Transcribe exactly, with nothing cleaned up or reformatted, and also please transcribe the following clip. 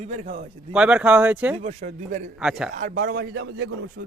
দুইবার খাওয়া হয়েছে। কয়বার খাওয়া হয়েছে? দুই বছর দুইবার। আচ্ছা। আর বারো মাসে যেমন যে কোনো ওষুধ।